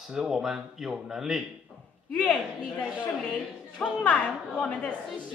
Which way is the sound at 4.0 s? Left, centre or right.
Left.